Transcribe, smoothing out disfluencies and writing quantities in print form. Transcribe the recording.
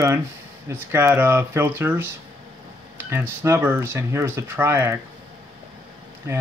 It's got filters and snubbers, and here's the triac.